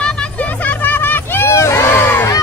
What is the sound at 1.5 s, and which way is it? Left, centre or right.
Crowd, left.